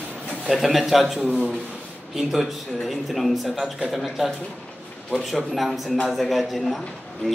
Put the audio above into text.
ከተመቻችሁ hint ነው የምንሰጣችሁ። ከተመቻችሁ ወርክሾፕ ምናምን ስናዘጋጅና።